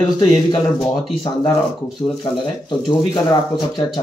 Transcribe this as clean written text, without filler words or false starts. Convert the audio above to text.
दोस्तों ये भी कलर बहुत ही शानदार और खूबसूरत कलर है। तो जो भी कलर आपको सबसे अच्छा